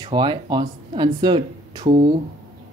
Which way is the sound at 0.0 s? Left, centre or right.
Centre.